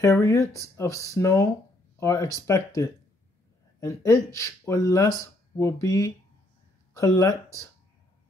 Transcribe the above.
Periods of snow are expected. An inch or less will be collect.